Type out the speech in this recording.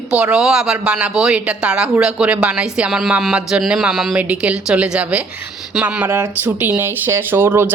পরও আবার বানাবো। এটা তাড়াহুড়া করে বানাইছি আমার মাম্মার জন্যে, মামা মেডিকেল চলে যাবে, মাম্মার আর ছুটি নেই, শেষ, ও রোজা।